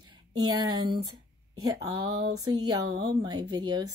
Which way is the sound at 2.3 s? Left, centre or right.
Centre.